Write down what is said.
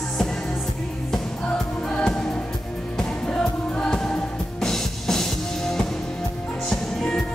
Over and over. But you knew.